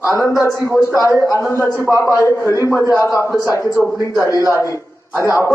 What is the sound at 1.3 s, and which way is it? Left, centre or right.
A man's voice, left.